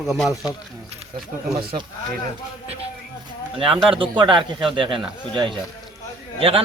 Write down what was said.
माल सब। মানে আমরার দুঃখটা আর কি কেউ দেখে না, সোজা হিসাব যেখানে।